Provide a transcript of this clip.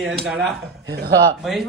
Mahesh.